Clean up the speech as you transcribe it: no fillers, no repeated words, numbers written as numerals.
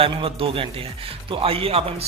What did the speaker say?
Time है, बस 2 घंटे हैं। तो आइए अब हम।